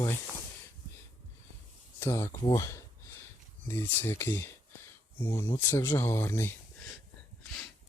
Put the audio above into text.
Так, во. Дивіться, який. О, ну це вже гарний.